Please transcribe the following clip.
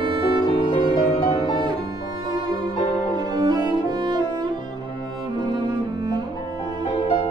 (no speech)